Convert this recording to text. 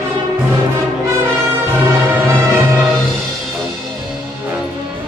(no speech)